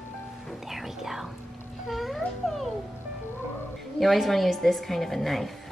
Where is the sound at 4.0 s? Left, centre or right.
Centre.